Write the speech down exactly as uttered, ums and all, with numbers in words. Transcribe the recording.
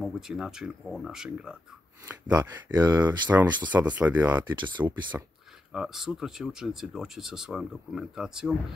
Mogući način u ovom našem gradu. Da, e, šta je ono što sada sledi, a tiče se upisa? A sutra će učenici doći sa svojom dokumentacijom.